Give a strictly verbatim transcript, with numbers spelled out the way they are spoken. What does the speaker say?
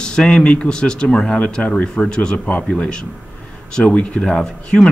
Same ecosystem or habitat are referred to as a population. So we could have human.